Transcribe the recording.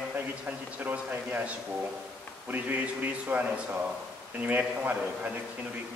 활기찬 지체로 살게 하시고 우리 주 예수 그리스도 안에서 주님의 평화를 가득히 누리게.